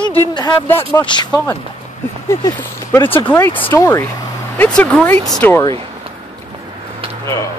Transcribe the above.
Didn't have that much fun. But it's a great story. It's a great story. Oh.